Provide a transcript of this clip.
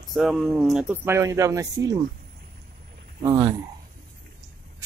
Тут смотрел недавно фильм. Ой.